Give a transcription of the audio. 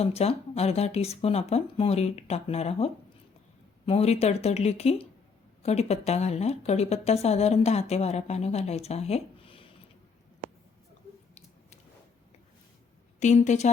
चमचा अर्धा टीस्पून आपण मोहरी टाकणार आहोत. मोहरी तडतडली की कढीपत्ता घालणार. कढीपत्ता साधारण 10 ते 12 पानं घालायचं आहे. 3 ते 4.